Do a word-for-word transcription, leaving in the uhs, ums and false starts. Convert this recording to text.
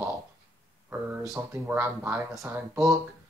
Or something where I'm buying a signed book.